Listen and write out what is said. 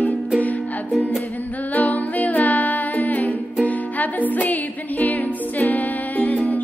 I've been living the lonely life. I've been sleeping here instead.